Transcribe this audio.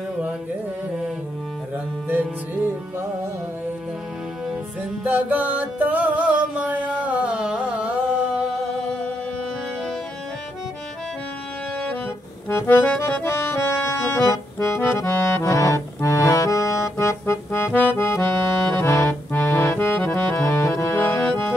روگے رند چی فائدہ، زندگاں تو میار۔